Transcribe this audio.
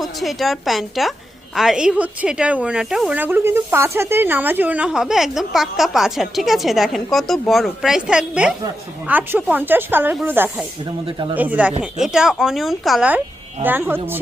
হচ্ছে এটার প্যান্টটা, আর এই হচ্ছে এটার ওড়নাটা। ওড়নাগুলো কিন্তু 5 হাতের নামাজি ওড়না হবে, একদম পাক্কা 5 হাত, ঠিক আছে? দেখেন কত বড়। প্রাইস থাকবে 850। কালারগুলো দেখাই। এটার মধ্যে কালার এই যে দেখেন, এটা অনিয়ন কালার, দেন হচ্ছে।